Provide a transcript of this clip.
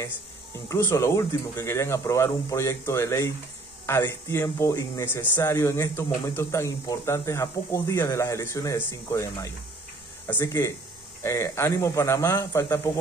Incluso lo último, que querían aprobar un proyecto de ley a destiempo, innecesario en estos momentos tan importantes, a pocos días de las elecciones del 5 de mayo. Así que ánimo Panamá, falta poco.